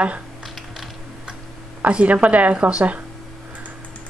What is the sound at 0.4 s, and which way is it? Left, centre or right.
Typing, centre.